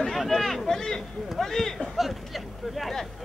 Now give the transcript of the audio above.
Пали! Пали!